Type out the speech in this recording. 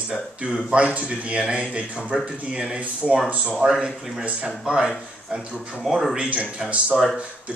That do bind to the DNA, they convert the DNA form so RNA polymerase can bind, and through promoter region can start the